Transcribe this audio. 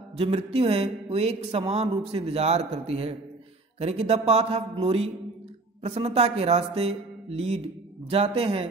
जो मृत्यु है वो एक समान रूप से इंतजार करती है। करें कि the path of glory, प्रसन्नता के रास्ते, लीड जाते हैं।